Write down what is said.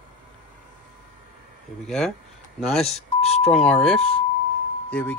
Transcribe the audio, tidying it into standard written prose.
Here we go. Nice strong RF. There we